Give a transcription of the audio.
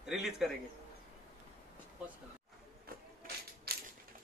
Release करेंगे।